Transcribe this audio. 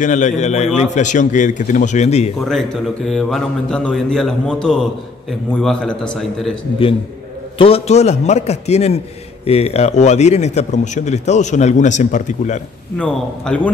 A la inflación que tenemos hoy en día. Correcto, lo que van aumentando hoy en día las motos es muy baja la tasa de interés. Bien. ¿Todas las marcas tienen o adhieren a esta promoción del Estado o son algunas en particular? No, algunas.